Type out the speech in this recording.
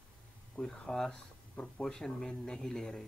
कोई ख़ास प्रोपोर्शन में नहीं ले रहे।